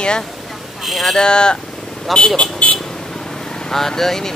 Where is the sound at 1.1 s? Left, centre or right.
Left.